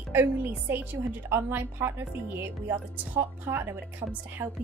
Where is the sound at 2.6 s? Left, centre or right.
Right.